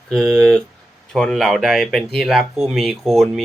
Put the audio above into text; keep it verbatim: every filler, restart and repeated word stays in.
คือชนเหล่าใดเป็นที่รักผู้มีคุณ